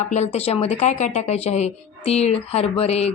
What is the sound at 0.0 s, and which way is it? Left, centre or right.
Speech, left.